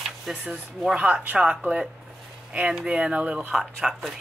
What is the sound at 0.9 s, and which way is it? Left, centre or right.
Speech, right.